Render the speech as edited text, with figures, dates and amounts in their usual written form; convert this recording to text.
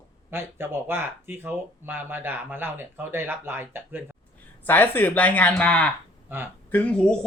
ไม่จะบอกว่าที่เขามาด่ามาเล่าเนี่ยเขาได้รับไลน์จากเพื่อนเขา สายสืบรายงานมา ถึงหู